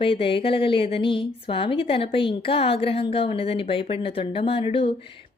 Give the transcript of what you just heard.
దయకలగలేదని, స్వామికి తనపై ఇంకా ఆగ్రహంగా ఉన్నదని భయపడిన తొండమానుడు